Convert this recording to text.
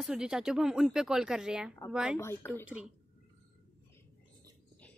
सूरज चाचू, हम उन पे कॉल कर रहे हैं। 1 2 3।